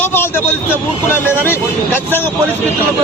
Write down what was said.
మనోభావాలు దెబ్బతీస్తే ఊరుకునే లేదని ఖచ్చితంగా పోలీసు మిత్రులు.